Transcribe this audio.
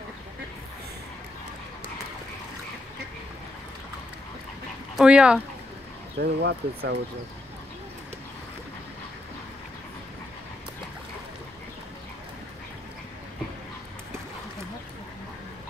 O ja. Ten łapie cały czas.